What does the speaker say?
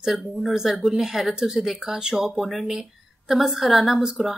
जरगून और जरगुल ने हैरत से उसे देखा। शॉप ओनर ने तमस्खराना मुस्कुराहट।